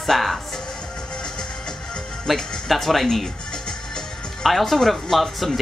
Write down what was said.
Sass. Like, that's what I need. I also would have loved some